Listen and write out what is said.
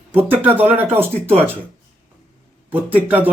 প্রত্যেকটা দলের একটা অস্তিত্ব আছে, প্রত্যেকটা।